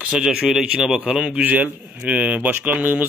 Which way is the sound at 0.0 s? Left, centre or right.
Centre.